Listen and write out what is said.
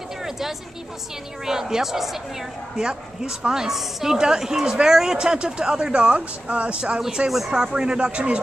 There are a dozen people standing around. Yep. He's just sitting here. Yep, he's fine. He's very attentive to other dogs. So I would say with proper introduction, he's